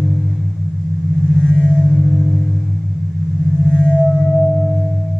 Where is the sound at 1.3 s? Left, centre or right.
Left.